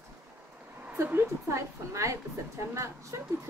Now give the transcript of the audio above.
Zur Blütezeit von Mai bis September schwimmt die